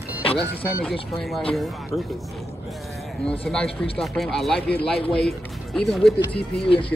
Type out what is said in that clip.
So that's the same as this frame right here. Perfect. You know, it's a nice freestyle frame. I like it, lightweight, even with the TPU and shit.